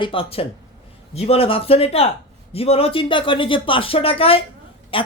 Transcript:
পাচ্ছেন। জীবনে ভাবছেন এটা? জীবনেও চিন্তা করেনি যে 500 টাকায়।